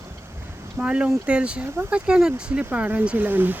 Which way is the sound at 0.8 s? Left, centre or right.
Centre.